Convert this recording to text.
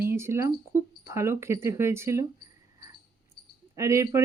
বানিয়েছিলাম, খুব ভালো খেতে হয়েছিল। আর এরপরে।